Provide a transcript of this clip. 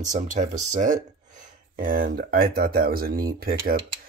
Some type of set, and I thought that was a neat pickup.